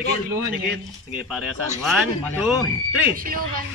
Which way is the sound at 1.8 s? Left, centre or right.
Centre.